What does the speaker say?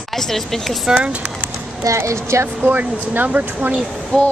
Guys, that has been confirmed. That is Jeff Gordon's number 24.